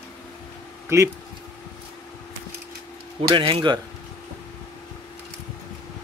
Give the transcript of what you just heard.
Clip, wooden hanger.